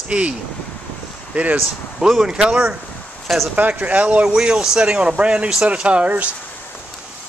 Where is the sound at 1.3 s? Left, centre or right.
Right.